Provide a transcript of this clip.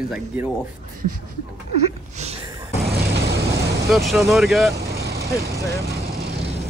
Synes jeg er grovt. Touchdown Norge.